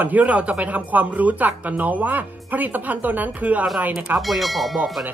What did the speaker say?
ก่อนที่เราจะไปทำความรู้จักกันเนาะว่าผลิตภัณฑ์ตัวนั้นคืออะไรนะครับวายขอบอกก่อนนะ